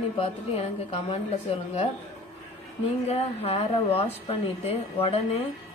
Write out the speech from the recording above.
பார்த்துட்டு எனக்கு கமெண்டில் சொல்லுங்கள். நீங்கள் ஹேரை வாஷ் பண்ணிவிட்டு உடனே